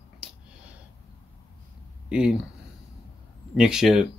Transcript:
I niech się